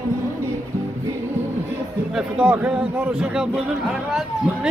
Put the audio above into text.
En vandaag naar een geld moeder.